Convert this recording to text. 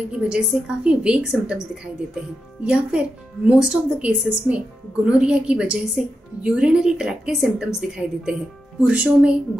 की वजह से काफी वेग सिम्टम्स दिखाई देते हैं, या फिर most of the cases में गोनोरिया की वजह से यूरिनरी ट्रैक्ट के सिम्टम्स दिखाई देते हैं। पुरुषों में।